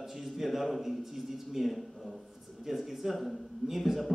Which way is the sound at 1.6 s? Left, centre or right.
Centre.